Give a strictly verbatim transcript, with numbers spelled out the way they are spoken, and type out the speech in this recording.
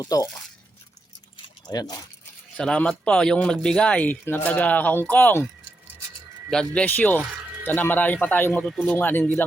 Ayan oh. Salamat po yung nagbigay na taga Hong Kong. God bless you. Sana marami pa tayong matutulungan, hindi lang.